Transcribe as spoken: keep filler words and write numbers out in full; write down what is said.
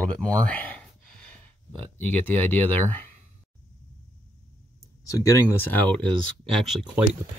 Little bit more, but you get the idea there. So getting this out is actually quite the